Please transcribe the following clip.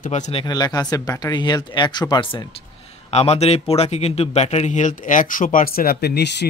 দেখতে পাচ্ছেন এখানে লেখা আছে ব্যাটারি হেলথ 100%। আমাদের এই প্রোডাক্টে কিন্তু ব্যাটারি হেলথ 100% আপনি।